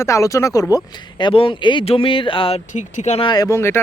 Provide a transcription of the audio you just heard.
সাথে আলোচনা করব এবং এই জমির ঠিক ঠিকানা এবং এটার।